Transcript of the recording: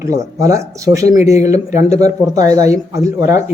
പല സോഷ്യൽ മീഡിയകളിലും രണ്ടുപേർ പുറത്തായതായും അതിൽ ഒരാൾ.